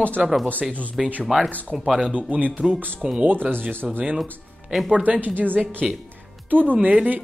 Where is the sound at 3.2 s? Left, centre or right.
Right.